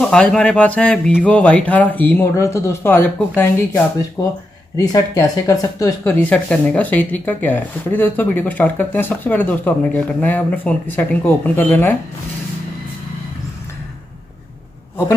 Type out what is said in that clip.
तो आज हमारे पास है Vivo Y18e model. तो दोस्तों आज आपको बताएंगे कि आप इसको रीसेट कैसे कर सकते हो, इसको रीसेट करने का सही तरीका क्या है। तो चलिए दोस्तों वीडियो को स्टार्ट करते हैं। सबसे पहले दोस्तों आपने क्या करना है, अपने फ़ोन की सेटिंग को ओपन कर लेना है। ओपन।